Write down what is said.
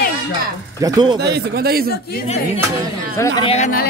Ya estuvo, pues. ¿Cuánto hizo? Solo quería ganarle.